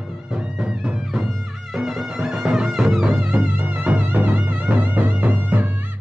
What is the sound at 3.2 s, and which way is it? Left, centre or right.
Music, right.